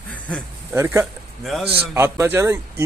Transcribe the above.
Erkan Ne yapıyorsun? Atmacanın.